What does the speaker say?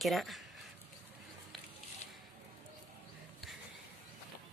வைக்கிறேன்.